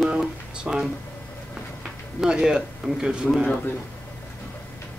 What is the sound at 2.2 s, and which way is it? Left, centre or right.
A man's voice, centre.